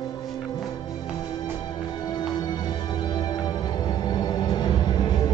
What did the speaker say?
(no speech)